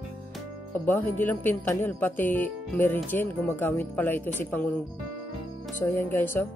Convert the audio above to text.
Aba, hindi lang fentanyl, pati Mary Jane, gumagamit pala ito si Pangulong. So, ayan guys, oh.